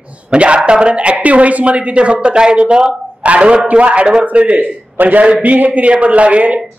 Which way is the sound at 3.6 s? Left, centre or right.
Right.